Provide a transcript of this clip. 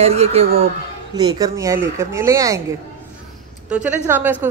रही है कि वो लेकर नहीं आए, लेकर नहीं आए, ले आएंगे। तो चलें जनाब, मैं इसको।